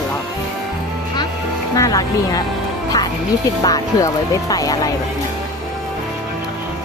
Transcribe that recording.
เหรอ น่ารักดีนะฐาน20 บาทเผื่อไว้ไปใส่อะไรแบบเนี้ย